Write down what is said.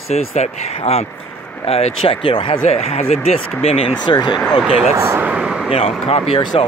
That check, you know, has a disc been inserted? Okay, let's, you know, copy ourselves.